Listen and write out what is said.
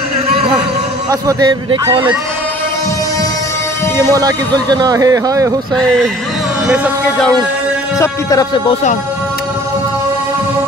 असवद इब्न खालिद, ये मौला की ज़ुल्जना है। हाय हुसैन, मैं सबके जाऊँ, सबकी तरफ से बोसा।